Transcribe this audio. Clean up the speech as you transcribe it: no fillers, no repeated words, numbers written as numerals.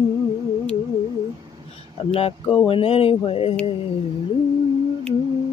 I'm not going anywhere.